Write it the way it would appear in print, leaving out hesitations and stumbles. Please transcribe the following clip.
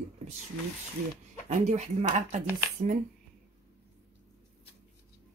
بشوية بشوية. عندي واحد المعلقة ديال السمن.